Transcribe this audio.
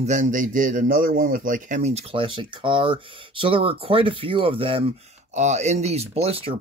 Then they did another one with like Hemmings Classic Car. So there were quite a few of them in these blister